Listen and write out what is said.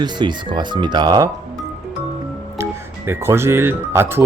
수 있을 것 같습니다. 네, 거실 아트.